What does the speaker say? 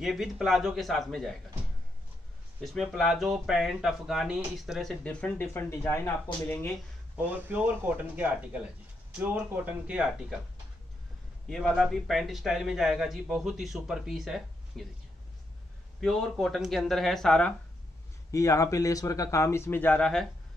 ये with palazzo के साथ में जाएगा। इसमें प्लाजो, पैंट, अफगानी, इस तरह से different different design आपको मिलेंगे। और प्योर कॉटन के आर्टिकल है जी, प्योर कॉटन के आर्टिकल। ये वाला भी पैंट स्टाइल में जाएगा जी, बहुत ही सुपर पीस है। ये देखिए प्योर कॉटन के अंदर है सारा। ये यहाँ पे लेस वर्क का काम इसमें जा रहा है।